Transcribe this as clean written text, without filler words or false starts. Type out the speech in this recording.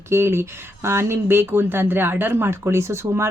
ಕೇಳಿ, ನಿಮ್ಗೆ ಬೇಕು ಅಂತಂದರೆ ಆರ್ಡರ್ ಮಾಡ್ಕೊಳ್ಳಿ. ಸೊ ಸುಮಾರು.